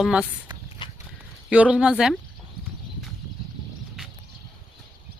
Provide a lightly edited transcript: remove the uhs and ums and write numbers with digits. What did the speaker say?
Olmaz. Yorulmaz hem.